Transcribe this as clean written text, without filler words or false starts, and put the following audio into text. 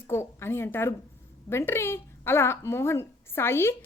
అని అంటారు. వెంటనే అలా మోహన్, సాయి.